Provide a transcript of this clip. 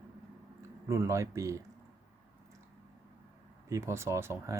รุ่น100 ปี ปีพ.ศ.